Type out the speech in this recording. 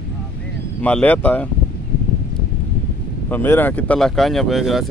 Maleta, Pues miren, aquí están las cañas, pues, gracias.